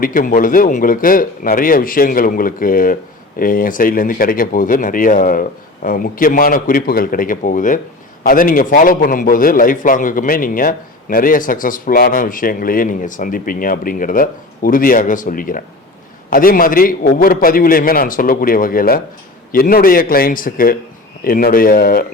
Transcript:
முடிக்கும் பொழுது உங்களுக்கு நிறைய விஷயங்கள் உங்களுக்கு என் சைட்லேருந்து கிடைக்க போகுது. நிறைய முக்கியமான குறிப்புகள் கிடைக்க போகுது. அதை நீங்கள் ஃபாலோ பண்ணும்போது லைஃப் லாங்குக்குமே நீங்கள் நிறைய சக்ஸஸ்ஃபுல்லான விஷயங்களையே நீங்கள் சந்திப்பீங்க அப்படிங்கிறத உறுதியாக சொல்லிக்கிறேன். அதே மாதிரி ஒவ்வொரு பதிவுலையுமே நான் சொல்லக்கூடிய வகையில் என்னுடைய கிளைண்ட்ஸுக்கு என்னுடைய